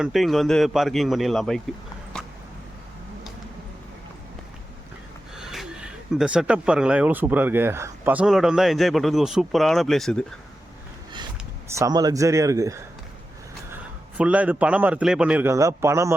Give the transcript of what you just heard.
வந்துட்டு இங்கே வந்து பார்க்கிங் பண்ணிடலாம் பைக்கு. இந்த செட்டப் பாருங்களேன், எவ்வளோ சூப்பராக இருக்குது. பசங்களோட வந்தால் என்ஜாய் பண்ணுறதுக்கு ஒரு சூப்பரான பிளேஸ் இது. செம லக்ஸரியாக இருக்குது. ஃபுல்லாக இது பனை மரத்திலே பண்ணியிருக்காங்க. பனை.